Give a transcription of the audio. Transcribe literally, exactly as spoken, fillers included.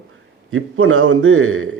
இப்போ நான் வந்து.